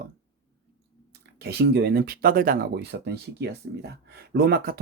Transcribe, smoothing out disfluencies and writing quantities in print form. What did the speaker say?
개신교회는 핍박을 당하고 있었던 시기였습니다. 로마.